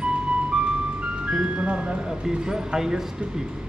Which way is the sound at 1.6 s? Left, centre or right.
Right.